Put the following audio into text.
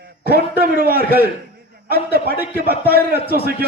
கொன்று விடுவார்கள். அந்த படைக்கு 10,000 லட்சம்.